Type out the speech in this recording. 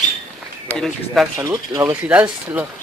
Tienen que estar salud. La obesidad es lo